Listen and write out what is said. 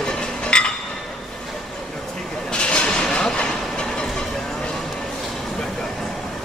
Now take it down. Take it up, take it down, back up.